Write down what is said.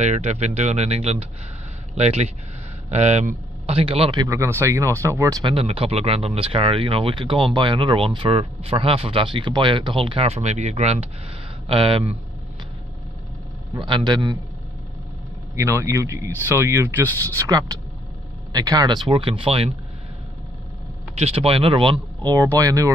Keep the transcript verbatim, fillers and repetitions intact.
They've been doing in England lately. Um, I think a lot of people are gonna say, you know, it's not worth spending a couple of grand on this car. You know, we could go and buy another one for, for half of that. You could buy the whole car for maybe a grand. Um, and then, you know, you so you've just scrapped a car that's working fine just to buy another one, or buy a newer